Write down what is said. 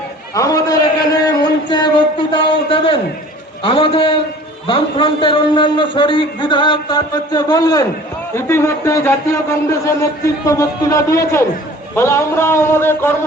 আমাদের এখানে মঞ্চে বক্তৃতাও দেবেন, আমাদের বামফ্রন্টের অন্যান্য শরিক বিধায়ক তার হচ্ছে বললেন, ইতিমধ্যে জাতীয় কংগ্রেসের নেতৃত্ব বক্তৃতা দিয়েছেন। ফলে আমরা আমাদের কর্ম।